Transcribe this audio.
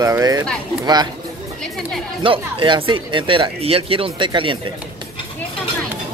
A ver, va. ¿Leche entera? No, así, entera. Y él quiere un té caliente. ¿Qué tamaño?